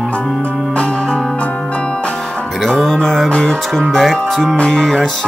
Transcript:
But all my words come back to me, I